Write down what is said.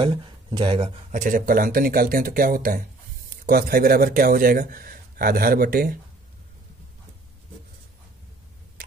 जाएगा। अच्छा, जब कलांतर निकालते हैं तो क्या होता है, कॉस फाई बराबर क्या हो जाएगा, आधार बटे।